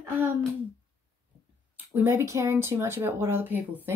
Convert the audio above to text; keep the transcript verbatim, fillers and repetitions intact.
Um, we may be caring too much about what other people think.